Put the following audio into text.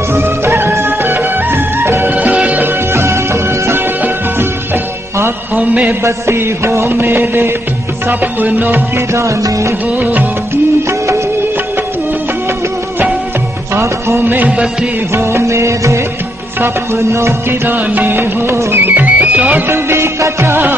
आँखों में बसी हो मेरे सपनों की रानी हो, आँखों में बसी हो मेरे सपनों की रानी हो, चौदहवीं का चांद।